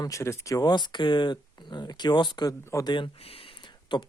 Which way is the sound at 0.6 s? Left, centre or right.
Left.